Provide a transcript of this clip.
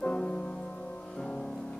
(no speech)